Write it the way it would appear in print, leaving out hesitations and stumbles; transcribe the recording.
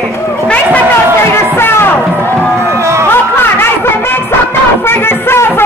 Make some noise for yourself. Oakland, I said make some noise for yourself.